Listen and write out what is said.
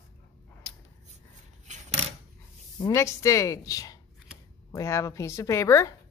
Next stage, we have a piece of paper.